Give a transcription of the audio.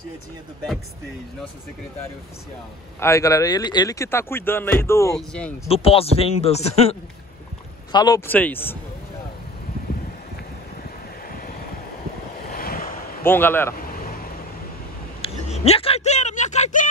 Tiadinha do backstage, nossa secretária oficial. Aí, galera, ele que tá cuidando aí do pós-vendas. Falou pra vocês. Bom, galera. Minha carteira, minha carteira!